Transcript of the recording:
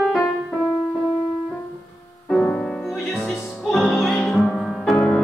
Yes, is coin.